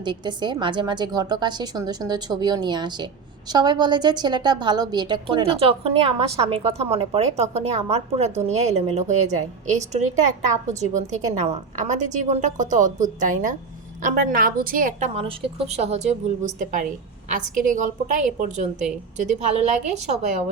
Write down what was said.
দেখতেছে, মাঝে মাঝে ঘটক আসে, সুন্দর সুন্দর ছবিও নিয়ে আসে। সবাই বলে যে ছেলেটা ভালো, বিয়েটা করে নাও। যখনই আমার স্বামীর কথা মনে পড়ে তখনই আমার পুরো দুনিয়া এলোমেলো হয়ে যায়। এই স্টোরিটা একটা আপু জীবন থেকে নেওয়া। আমাদের জীবনটা কত অদ্ভুত, তাই না? আমরা না বুঝে একটা মানুষকে খুব সহজে ভুল বুঝতে পারি। আজকের এই গল্পটা এ পর্যন্তই। যদি ভালো লাগে সবাই।